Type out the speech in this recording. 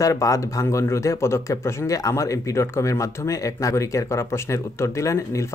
বাঁধ ভাঙ্গন রোধে পদক্ষেপ প্রসঙ্গে আমার mp.com এর মাধ্যমে এক নাগরিকের করা প্রশ্নের উত্তর দিলেন।